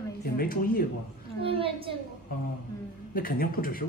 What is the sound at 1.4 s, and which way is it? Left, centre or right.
Speech, centre.